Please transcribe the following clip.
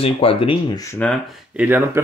Em quadrinhos, né? Ele era um